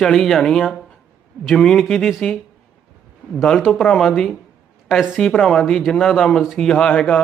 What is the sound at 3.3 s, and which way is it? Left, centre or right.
Speech, centre.